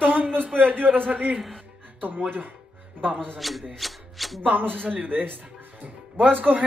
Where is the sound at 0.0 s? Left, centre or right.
Right.